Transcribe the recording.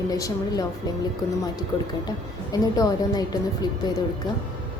ശേഷം നമ്മൾ ലോ ഫ്ലെയിമിലേക്ക് ഒന്ന് മാറ്റി കൊടുക്കുക കേട്ടോ. എന്നിട്ട് ഓരോന്നായിട്ടൊന്ന് ഫ്ലിപ്പ് ചെയ്ത് കൊടുക്കുക.